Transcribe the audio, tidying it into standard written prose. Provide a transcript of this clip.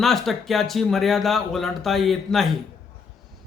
50 टक्क्याची मर्यादा ओलांडता येत नाही.